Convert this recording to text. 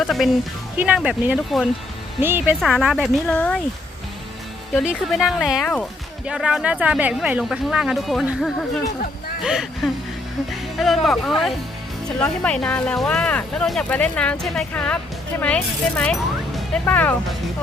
ก็จะเป็นที่นั่งแบบนี้นะทุกคน นี่เป็นศาลาแบบนี้เลย เดี๋ยวรีบขึ้นไปนั่งแล้ว เดี๋ยวเราน่าจะแบกพี่ใหม่ลงไปข้างล่างนะทุกคน นนท์บอกเอ้ยฉันรอพี่ใหม่นานแล้วว่าณนนท์อยากไปเล่นน้ำใช่ไหมครับ ใช่ไหมเล่นไหมเล่นเปล่า